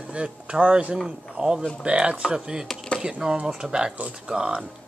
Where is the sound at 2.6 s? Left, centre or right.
Centre.